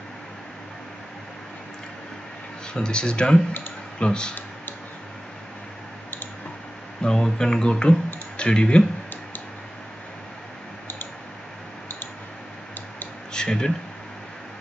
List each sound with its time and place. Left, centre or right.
2.7 s speech: centre
7.0 s speech: centre
13.3 s a sound: centre